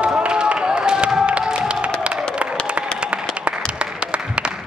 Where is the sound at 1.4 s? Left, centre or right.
Right.